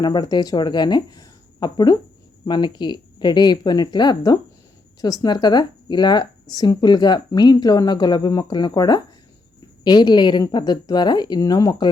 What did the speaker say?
కనబడితే చూడగానే అప్పుడు మనకి రెడీ అయిపోయినట్లు అర్థం. చూస్తున్నారు కదా, ఇలా సింపుల్గా మీ ఇంట్లో ఉన్న గులాబీ మొక్కలను కూడా ఎయిర్ లేయరింగ్ పద్ధతి ద్వారా ఎన్నో మొక్కలు.